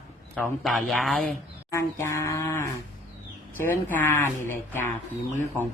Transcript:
สองตายายนั่งจ้า เชิญค่ะ นี่แหละจ้า ฝีมือของ